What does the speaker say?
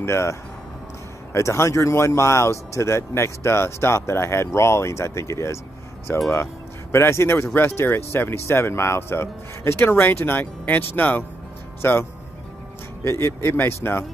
And it's 101 miles to that next stop that I had, Rawlins, I think it is. So, but I seen there was a rest area at 77 miles, so it's going to rain tonight and snow. So it may snow.